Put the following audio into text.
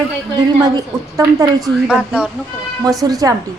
गिरीमध्ये उत्तम तऱ्हेची ही बनती मसूरची आमटी.